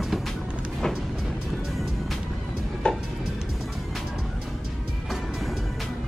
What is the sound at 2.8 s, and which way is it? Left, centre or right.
Music, left.